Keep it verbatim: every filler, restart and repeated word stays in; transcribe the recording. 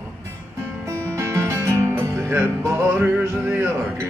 Up the headwaters of the Arkansas.